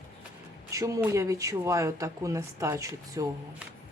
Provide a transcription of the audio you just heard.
Чому я відчуваю таку нестачу цього?